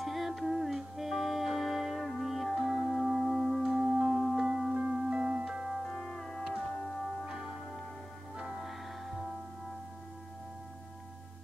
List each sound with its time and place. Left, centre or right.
0.0 s music: centre
3.6 s music: centre
4.7 s music: right
5.9 s music: centre
7.2 s music: centre
8.5 s music: centre